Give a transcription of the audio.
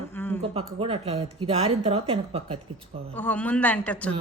ఇంకో పక్క కూడా అట్లా అతికి, ఇది ఆరిన తర్వాత వెనక పక్క అతికించుకోవాలి. ఓహో, ముందు అంటే.